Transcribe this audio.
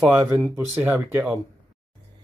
5 and we'll see how we get on.